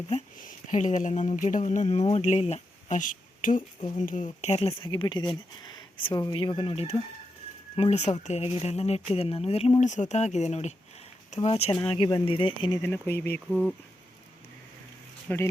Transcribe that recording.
ಹೇಳಿದಲ್ಲ, ನಾನು ಗಿಡವನ್ನು ನೋಡಲಿಲ್ಲ, ಅಷ್ಟು ಒಂದು ಕೇರ್ಲೆಸ್ ಆಗಿ ಬಿಟ್ಟಿದ್ದೇನೆ. ಸೊ ಇವಾಗ ನೋಡಿದ್ದು ಮುಳ್ಳು ಸೌತೆಯ ಗಿಡ ಎಲ್ಲ ನೆಟ್ಟಿದ್ದೇನೆ ನಾನು. ಇದರಲ್ಲಿ ಮುಳ್ಳು ಸೌತೆ ಆಗಿದೆ ನೋಡಿ, ತುಂಬ ಚೆನ್ನಾಗಿ ಬಂದಿದೆ. ಏನಿದನ್ನು ಕೊಯ್ಯಬೇಕು ನೋಡಿ.